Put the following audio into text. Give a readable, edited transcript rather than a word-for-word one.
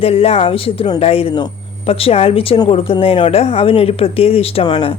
ഇതെല്ലാം ആവശ്യത്തിനുണ്ടായിരുന്നു. പക്ഷെ ആൽബിച്ചൻ കൊടുക്കുന്നതിനോട് അവനൊരു പ്രത്യേക ഇഷ്ടമാണ്.